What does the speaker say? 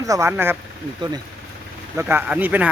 สวรรค์นะครับนี่ตัวนี้ แล้วก็อันนี้เป็น